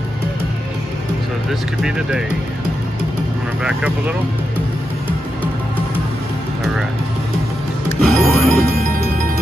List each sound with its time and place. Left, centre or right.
1.5 s speech: centre
8.0 s music: centre